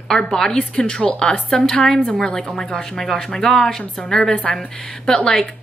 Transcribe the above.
Our bodies control us sometimes, and we're like, oh my gosh, oh my gosh, oh my gosh, I'm so nervous. But like,